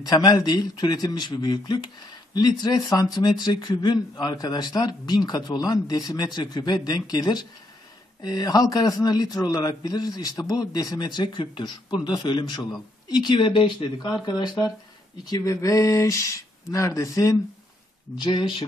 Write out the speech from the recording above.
Temel değil, türetilmiş bir büyüklük. Litre santimetre kübün arkadaşlar 1000 katı olan desimetre kübe denk gelir. Halk arasında litre olarak biliriz. İşte bu desimetre küptür. Bunu da söylemiş olalım. 2 ve 5 dedik arkadaşlar. 2 ve 5 neredesin? C şıkkı.